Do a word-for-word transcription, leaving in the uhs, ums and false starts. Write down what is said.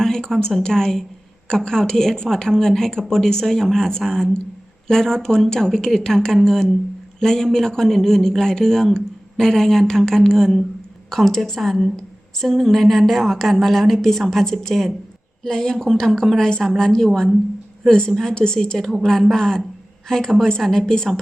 ให้ความสนใจกับข่าวที่เอ็ดฟอร์ดทำเงินให้กับโปรดิวเซอร์อย่างมหาศาล และรอดพ้นจากวิกฤตทางการเงิน และยังมีละครอื่นๆ อีกหลายเรื่องในรายงานทางการเงินของเจฟสัน ซึ่งหนึ่งในนั้นได้ออกอากาศมาแล้วในปี สองพันสิบเจ็ด และยังคงทำกำไร สาม ล้านหยวน หรือ สิบห้าจุดสี่เจ็ดหก ล้านบาท ให้กับบริษัทในปี